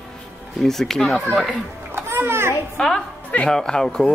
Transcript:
He needs to clean up a bit. How cool.